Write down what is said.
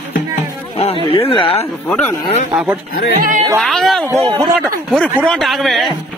ఏందిరా photo? Photo అంటే ఆగవే.